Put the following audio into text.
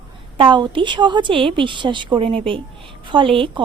তা অতি সহজে বিশ্বাস করে নেবে। ফলে।